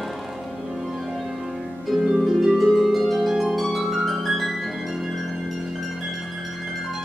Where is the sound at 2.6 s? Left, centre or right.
Centre.